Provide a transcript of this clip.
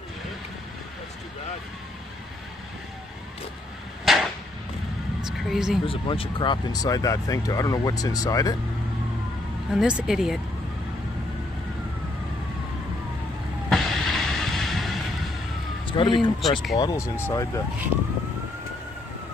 That's too bad. It's crazy. There's a bunch of crap inside that thing too. I don't know what's inside it. And this idiot. It's got to be compressed bottles inside the...